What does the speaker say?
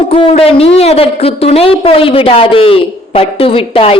கூட நீ அதற்கு துணை போய்விடாதே. பட்டுவிட்டாய்.